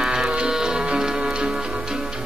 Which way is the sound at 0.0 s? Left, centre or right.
Centre.